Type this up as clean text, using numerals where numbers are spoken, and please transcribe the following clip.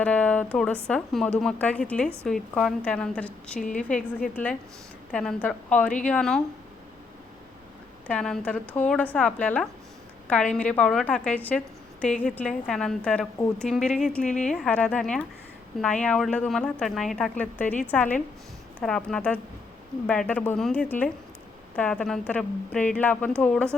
तर थोडंसं मधुमक्का घेतली, स्वीटकॉर्न, त्यानंतर चिल्ली फ्लेक्स घेतले, त्यानंतर ऑरिगॅनो, त्यानंतर थोडंसं आपल्याला काळे मिरे पावडर टाकायचे ते घेतले. त्यानंतर कोथिंबीर घेतलेली आहे, हरा धनिया नाही आवडलं तुम्हाला तर नाही टाकलं तरी चालेल. तर आपण आता बॅटर बनवून घेतले. तर आता नंतर ब्रेडला आपण थोडंसं.